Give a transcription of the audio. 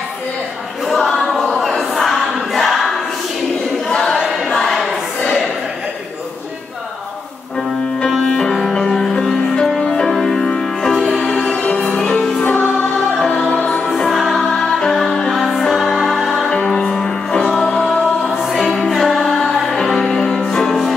요한복음 3장 16절 말씀.